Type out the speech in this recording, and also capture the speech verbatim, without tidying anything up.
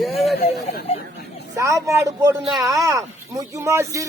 சாப்பாடு போடுனா முக்கியமா.